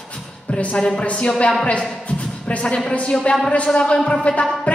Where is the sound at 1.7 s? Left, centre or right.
Left.